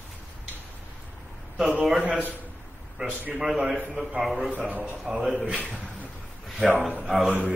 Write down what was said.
The Lord has rescued my life from the power of hell. Alleluia. Hell. Alleluia.